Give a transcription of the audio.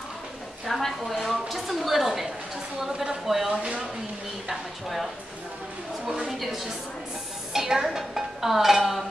Got my oil, just a little bit of oil. You don't really need that much oil. So what we're going to do is just sear.